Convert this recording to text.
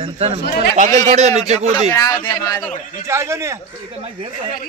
पागल थोड़ी नीचे कूदी। नीचे आ जाओ नी।